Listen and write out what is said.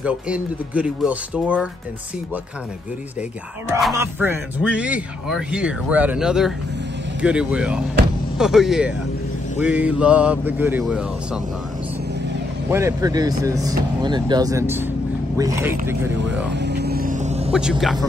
Go into the Goodie Will store and see what kind of goodies they got. All right, my friends, we are here. We're at another Goodie Will. Oh yeah, we love the Goodie Will sometimes. When it produces, when it doesn't, we hate the Goodie Will. What you got for